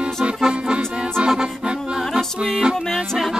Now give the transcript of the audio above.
Music and there's dancing and a lot of sweet romancing.